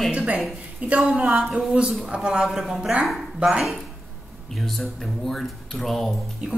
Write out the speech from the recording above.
Muito bem. Então vamos lá, eu uso a palavra comprar, buy. Use the word draw. E como